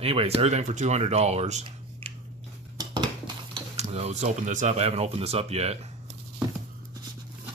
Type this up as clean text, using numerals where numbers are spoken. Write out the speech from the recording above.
Anyways, everything for $200. So let's open this up. I haven't opened this up yet.